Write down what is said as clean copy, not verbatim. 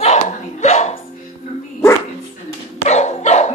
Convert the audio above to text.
Honey Nuts. For me, it's cinnamon.